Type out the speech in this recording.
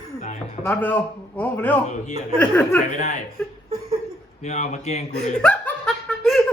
ตาย รัดเร็วโอ้เร็ว เออเฮียอะไรใช้ไม่ได้ นี่เอามาแกล้งกูเลย